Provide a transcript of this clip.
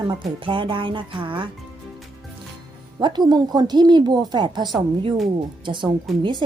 มาเผยแพร่ได้นะคะ วัตถุมงคลที่มีบัวแฝดผสมอยู่ จะทรงคุณวิเศ